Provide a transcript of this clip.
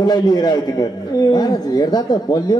लिएर आयो तिमीहरूले। महाराज हेर्दा त बलियो।